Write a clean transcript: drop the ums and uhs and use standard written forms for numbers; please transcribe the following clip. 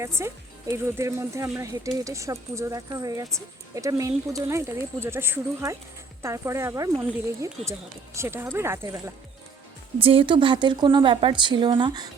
গেছে। এই রোদের মধ্যে আমরা হেঁটে হেঁটে সব পুজো দেখা হয়ে গেছে। এটা মেন পুজো না, এটা দিয়ে পুজোটা শুরু হয়, তারপরে আবার মন্দিরে গিয়ে পুজো হবে, সেটা হবে রাতের বেলা। যেহেতু ভাতের কোনো ব্যাপার ছিল না,